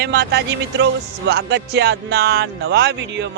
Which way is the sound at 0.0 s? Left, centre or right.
Right.